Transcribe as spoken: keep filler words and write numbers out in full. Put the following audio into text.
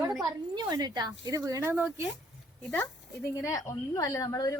പറഞ്ഞു വീണിട്ടാ ഇത് വീണത് നോക്കിയേ. ഇതാ ഇതിങ്ങനെ ഒന്നുമല്ല, നമ്മളൊരു.